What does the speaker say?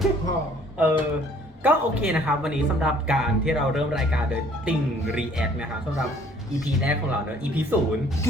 เออ ก็โอเคนะครับ วันนี้สำหรับการที่เราเริ่มรายการโดยติ่ง React นะคะสำหรับ EP แรกของเราเนอะ EP 0